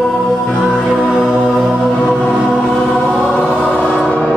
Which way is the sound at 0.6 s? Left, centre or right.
Centre.